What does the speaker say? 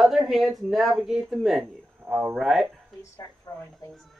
Other hand to navigate the menu. All right. Please start throwing things in the